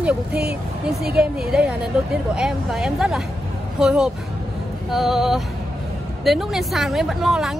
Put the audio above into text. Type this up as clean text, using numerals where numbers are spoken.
Nhiều cuộc thi nhưng SEA Games thì đây là lần đầu tiên của em và em rất là hồi hộp. Đến lúc lên sàn mà em vẫn lo lắng.